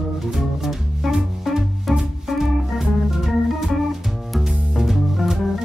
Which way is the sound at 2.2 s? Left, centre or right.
Centre.